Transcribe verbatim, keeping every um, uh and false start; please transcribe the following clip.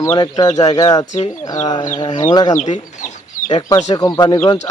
এমন একটা জায়গায় আছি, হেংলাকান্দি, এক পাশে কোম্পানিগঞ্জ।